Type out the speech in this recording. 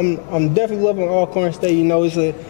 I'm definitely loving Alcorn State. You know, it's a